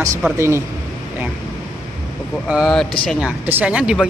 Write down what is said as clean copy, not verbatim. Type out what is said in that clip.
Seperti ini ya. Desainnya dibagi.